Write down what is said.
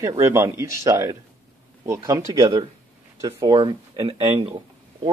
Second rib on each side will come together to form an angle.